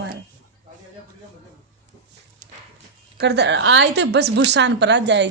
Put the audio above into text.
कर आई तो बस बुसान पर आ जाए।